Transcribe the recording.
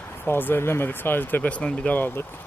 Fazla ellemedik. Sadece tepesinden bir dal aldık.